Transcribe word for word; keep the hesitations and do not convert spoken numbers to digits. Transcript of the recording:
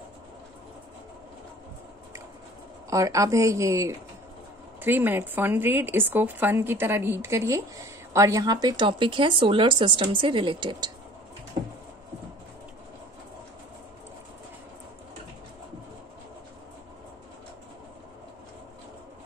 और अब है ये three minute fun read, इसको फन की तरह रीड करिए। और यहाँ पे टॉपिक है सोलर सिस्टम से रिलेटेड।